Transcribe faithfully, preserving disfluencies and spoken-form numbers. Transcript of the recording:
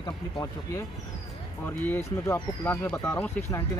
Company पहुंच चुकी है। और ये इसमें जो आपको प्लान मैं बता रहा हूँ सिक्स नाइन्टी।